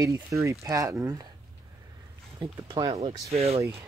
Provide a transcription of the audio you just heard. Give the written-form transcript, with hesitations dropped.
83 Patton. I think the plant looks fairly